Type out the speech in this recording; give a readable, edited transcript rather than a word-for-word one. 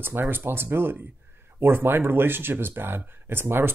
It's my responsibility. Or if my relationship is bad, it's my